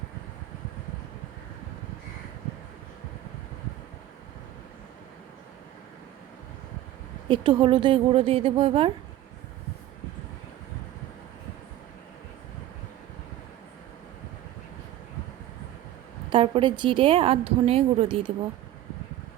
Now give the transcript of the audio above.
একটু হলুদের গুঁড়ো দিয়ে দেবো এবার। তারপরে জিরে আর ধনে গুঁড়ো দিয়ে দেবো।